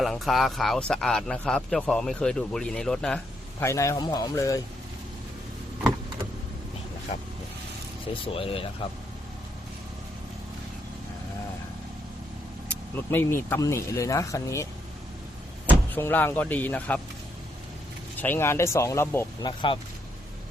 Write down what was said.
หลังคาขาวสะอาดนะครับ เจ้าของไม่เคยดูดบุหรี่ในรถนะ ภายในหอมๆเลย นี่นะครับ สวยๆเลยนะครับ รถไม่มีตำหนิเลยนะคันนี้ ช่วงล่างก็ดีนะครับ ใช้งานได้ 2 ระบบนะครับ